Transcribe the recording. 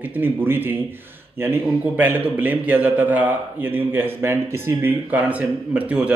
कितनी बुरी थी। यानी उनको पहले तो ब्लेम किया जाता था यदि उनके हस्बैंड किसी भी कारण से मृत्यु हो जाती।